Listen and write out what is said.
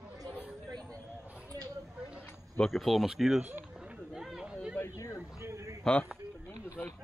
Bucket full of mosquitoes? Huh?